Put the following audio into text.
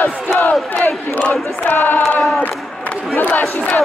Don't think you understand. Unless you.